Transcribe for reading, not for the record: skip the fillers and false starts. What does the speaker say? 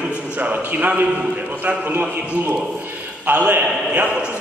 Звучало, кіна не буде. Отак воно і було. Але я хочу.